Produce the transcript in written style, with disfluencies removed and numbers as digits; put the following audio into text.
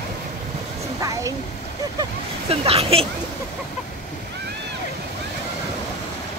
សំតែងសំតែង។